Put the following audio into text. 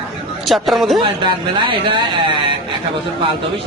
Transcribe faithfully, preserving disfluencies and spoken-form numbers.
চারটার মধ্যে? দাঁত বেলা এটা আহ, একটা বছর পালতে হবে।